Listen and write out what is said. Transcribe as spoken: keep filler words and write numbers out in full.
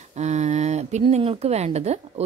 പിന്നെ നിങ്ങൾക്ക് വേണ്ടത്.